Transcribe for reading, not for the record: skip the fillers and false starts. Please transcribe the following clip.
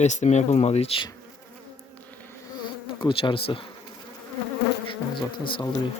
Besleme yapılmadı hiç. Kılıç arısı. Şu an zaten saldırıyor.